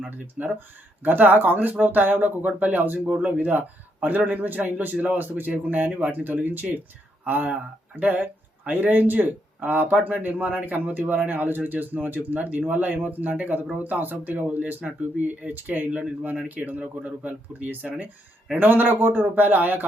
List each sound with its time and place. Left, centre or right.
0.0 s speech: right
15.9 s speech: right
16.5 s speech: right